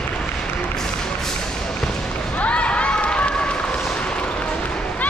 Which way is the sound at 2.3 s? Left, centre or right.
Left.